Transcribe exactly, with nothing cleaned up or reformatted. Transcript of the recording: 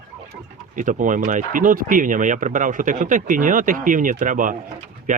І то, по-моєму, навіть пі- ну, от півнями я прибирав, що тих, що тих півнів, а тих півнів треба.